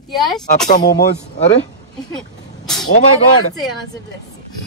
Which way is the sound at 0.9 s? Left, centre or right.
Left.